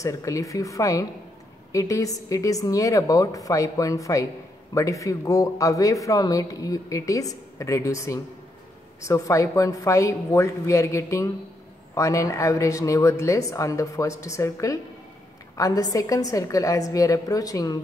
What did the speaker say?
Circle, if you find, it is near about 5.5, but if you go away from it, it is reducing. So 5.5 volt we are getting on an average nevertheless on the first circle. On the second circle, as we are approaching,